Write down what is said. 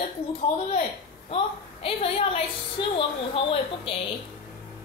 骨头对不对？哦，A 粉要来吃我骨头，我也不给。